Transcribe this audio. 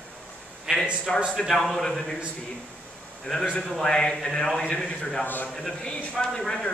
And it starts the download of the news feed. And then there's a delay, and then all these images are downloaded. And the page finally renders.